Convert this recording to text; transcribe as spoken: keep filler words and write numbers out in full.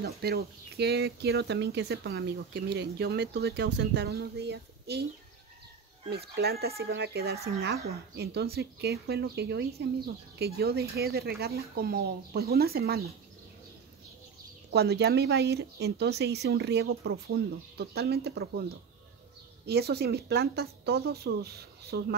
No, pero que quiero también que sepan, amigos, que miren, yo me tuve que ausentar unos días y mis plantas iban a quedar sin agua. Entonces, ¿qué fue lo que yo hice, amigos? Que yo dejé de regarlas como pues una semana. Cuando ya me iba a ir, entonces hice un riego profundo, totalmente profundo. Y eso sí, mis plantas, todos sus, sus